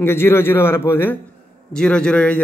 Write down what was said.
இங்கே 0 0 வரப்போகுது, 0 0 எழுதி.